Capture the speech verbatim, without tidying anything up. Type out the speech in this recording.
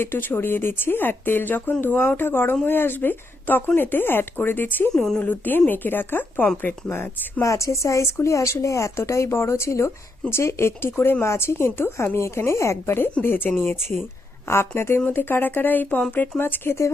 একটু ছড়িয়ে দিচ্ছি। আর তেল যখন ধোয়া ওঠা গরম হয়ে আসবে তখন এতে অ্যাড করে দিচ্ছি নুন হলুদ দিয়ে মেখে রাখা পমফ্রেট মাছ। মাছের সাইজগুলি আসলে এতটাই বড় ছিল যে একটি করে মাছই কিন্তু আমি এখানে একবারে ভেজে নিয়েছি। আপনাদের মধ্যে কারা কারা এই পমফ্রেট মাছ খেতে